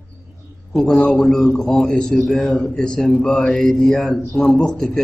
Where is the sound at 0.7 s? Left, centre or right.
Centre.